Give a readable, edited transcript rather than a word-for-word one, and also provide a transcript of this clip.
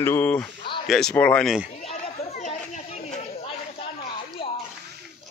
Di sekolah ini.